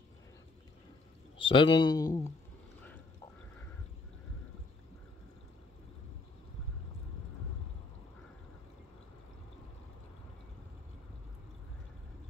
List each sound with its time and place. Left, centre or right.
1.4 s speech: left